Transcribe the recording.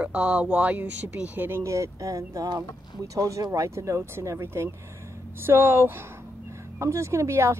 Why you should be hitting it, and we told you to write the notes and everything. So I'm just going to be out.